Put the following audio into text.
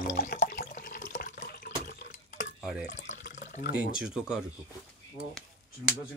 あれ、電柱とかあるとこ。自分たち。